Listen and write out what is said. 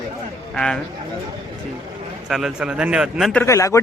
हा ना? ठीक, चालेल चालेल, धन्यवाद. नंतर काय लागवड?